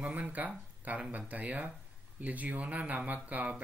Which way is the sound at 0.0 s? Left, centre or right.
Right.